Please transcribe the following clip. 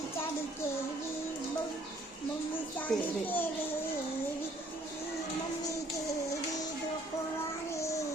સાડી કેવી, મમ્મી સાડી પહેરે એવી, મમ્મી કેરી ધોકો વારે.